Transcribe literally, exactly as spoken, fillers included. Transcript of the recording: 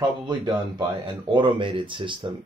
Probably done by an automated system.